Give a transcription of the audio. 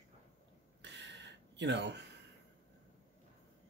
You know,